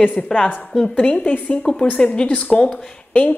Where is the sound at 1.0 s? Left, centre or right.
Left.